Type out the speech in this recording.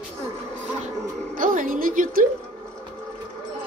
Estamos saliendo en YouTube.